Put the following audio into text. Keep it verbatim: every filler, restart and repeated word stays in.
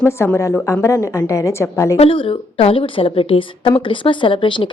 Christmas సంబరాలు అంబరాన్ని అంటాయనే చెప్పాలి. పలువురు టాలీవుడ్ సెలబ్రిటీస్ తమ క్రిస్మస్ సెలబ్రేషన్.